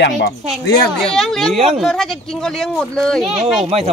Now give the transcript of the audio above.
ยงบ่ เลี้ยง เลี้ยง เลี้ยงหมดเลย ถ้าจะกินก็เลี้ยงหมดเลย โอ้ ไม่ธรร